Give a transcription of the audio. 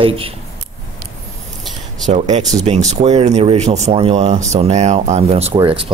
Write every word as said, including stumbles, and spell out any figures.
H. So x is being squared in the original formula, so now I'm going to square x plus.